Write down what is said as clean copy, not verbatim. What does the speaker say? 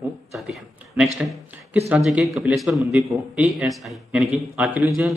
हो जाती है। नेक्स्ट है, किस राज्य के कपिलेश्वर मंदिर को ASI यानी कि आर्कियोलॉजिकल